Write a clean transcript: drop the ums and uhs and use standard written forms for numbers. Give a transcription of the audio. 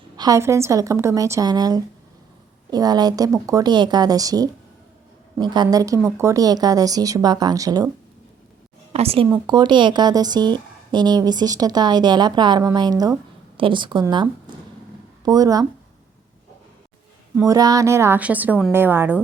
Hi friends, welcome to my channel. ఇవాళ అయితే ముక్కోటి ఏకాదశి. మీకు అందరికీ ముక్కోటి ఏకాదశి శుభాకాంక్షలు. అసలు ఈ ముక్కోటి ఏకాదశి దీని విశిష్టత, ఇది ఎలా ప్రారంభమైందో తెలుసుకుందాం. పూర్వం మురా అనే రాక్షసుడు ఉండేవాడు.